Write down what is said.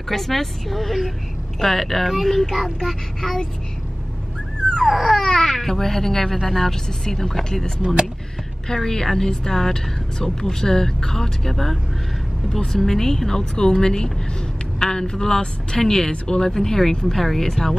Christmas. But we're heading over there now just to see them quickly this morning. Perry and his dad sort of bought a car together. They bought a Mini, an old school Mini. And for the last 10 years, all I've been hearing from Perry is how